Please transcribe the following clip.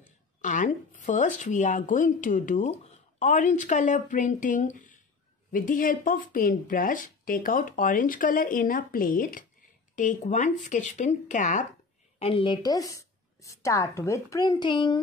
And first we are going to do orange color printing. With the help of paintbrush, take out orange color in a plate, take one sketch pen cap and let us start with printing.